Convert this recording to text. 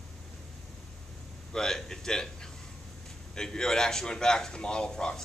But it didn't. It actually went back to the ModelProxy.